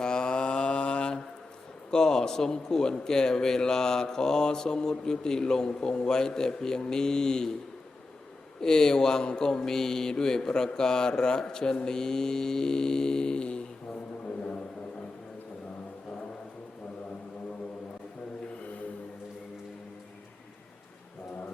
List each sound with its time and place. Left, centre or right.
0.0 s mantra: centre
1.9 s a man's voice: centre
8.6 s a man's voice: centre